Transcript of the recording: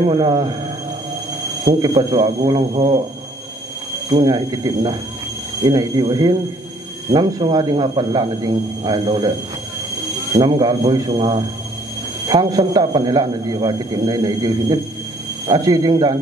Muna hung kipachoh a gollhang ho tunia hi kitepna inei diu ahin, nam sunga dinga panlahna ding ahilouleh nam galboi sunga hangsan tah pan ilahna diuva kitepna inei diu ahin, ache ding dan.